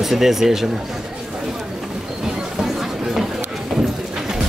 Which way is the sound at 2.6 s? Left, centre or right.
Centre.